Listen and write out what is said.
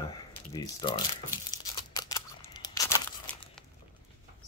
V-Star.